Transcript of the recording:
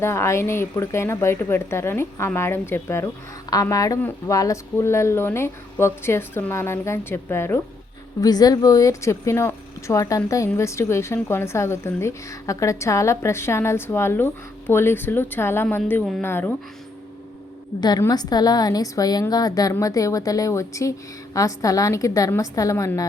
ఆయనే ఎప్పటికైనా బయట పెడతారని ఆ మేడం చెప్పారు. ఆ మేడం వాళ్ళ స్కూళ్ళల్లోనే వర్క్ చేస్తున్నానని కానీ చెప్పారు. విజిల్ బ్లోయర్ చెప్పిన చోటంతా ఇన్వెస్టిగేషన్ కొనసాగుతుంది. అక్కడ చాలా ప్రెస్ ఛానల్స్ వాళ్ళు, పోలీసులు చాలామంది ఉన్నారు. ధర్మస్థల అని స్వయంగా ఆ ధర్మదేవతలే వచ్చి ఆ స్థలానికి ధర్మస్థలం అన్నారు.